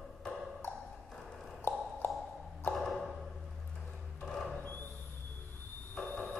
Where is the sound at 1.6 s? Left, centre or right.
Left.